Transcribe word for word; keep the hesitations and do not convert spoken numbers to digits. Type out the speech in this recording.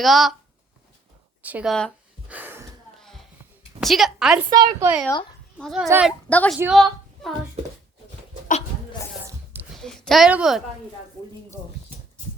제가 제가 지금 안 싸울 거예요. 맞아요. 자, 나가시오. 아, 자, 여러분. 올린 거.